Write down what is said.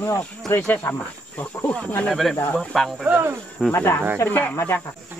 Proses sama. Aku ngana buah pang. Madah, sama madah.